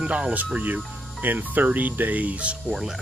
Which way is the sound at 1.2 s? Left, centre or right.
Right.